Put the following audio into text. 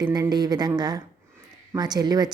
ఈ విధంగా. మా చెల్లి వచ్చి.